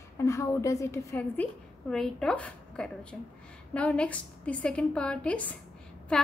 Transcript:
and how does it affect the rate of corrosion. Now next, the second part is